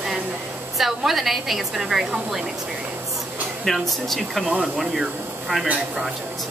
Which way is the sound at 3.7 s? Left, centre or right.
Centre.